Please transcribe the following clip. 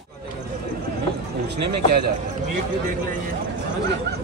पूछने में क्या जाता है? मीट भी देख लें, ये समझ गए।